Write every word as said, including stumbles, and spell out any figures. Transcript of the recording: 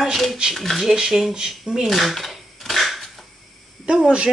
Ważyć dziesięć minut. Dołożymy.